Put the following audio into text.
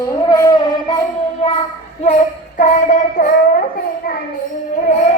నీవేనయ్యా, ఎక్కడ చూసిన నీవే.